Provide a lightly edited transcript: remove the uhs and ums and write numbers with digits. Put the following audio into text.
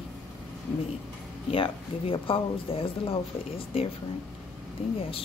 Me. Yep, give you a pose. There's the loafer. It's different than yesterday.